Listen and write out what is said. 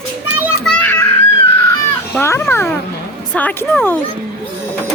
Bağırma. Sakin ol.